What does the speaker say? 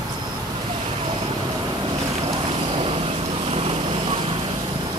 (no speech)